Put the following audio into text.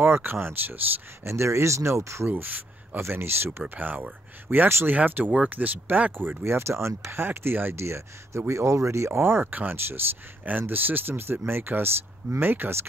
Are conscious, and there is no proof of any superpower. We actually have to work this backward. We have to unpack the idea that we already are conscious, and the systems that make us make us.